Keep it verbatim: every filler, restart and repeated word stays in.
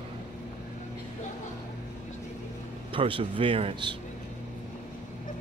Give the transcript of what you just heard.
Perseverance.